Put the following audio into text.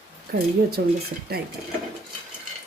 കഴുകി വെച്ചുകൊണ്ട് സെറ്റായി.